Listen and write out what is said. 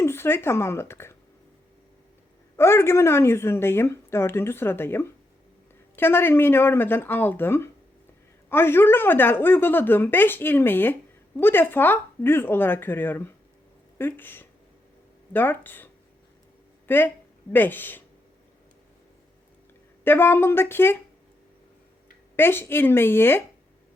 Sırayı tamamladık. Örgümün ön yüzündeyim. 4. sıradayım. Kenar ilmeğini örmeden aldım. Ajurlu model uyguladığım 5 ilmeği bu defa düz olarak örüyorum. 3, 4 ve 5. Devamındaki 5 ilmeği